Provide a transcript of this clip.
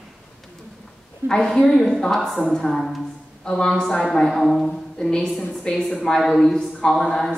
I hear your thoughts sometimes, alongside my own, the nascent space of my beliefs colonized.